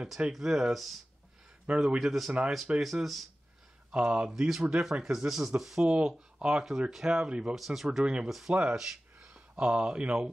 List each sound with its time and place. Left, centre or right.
0.5 s speech: centre
0.7 s speech: centre
1.7 s speech: centre
2.0 s speech: centre
3.9 s speech: right
4.3 s speech: centre
5.9 s speech: right
6.1 s speech: centre
7.5 s speech: centre
8.0 s speech: centre
8.3 s speech: centre
8.7 s a sound: centre
9.6 s speech: centre